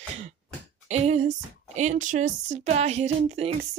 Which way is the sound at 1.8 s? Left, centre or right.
Right.